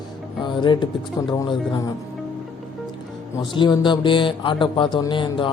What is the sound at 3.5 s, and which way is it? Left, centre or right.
Speech, centre.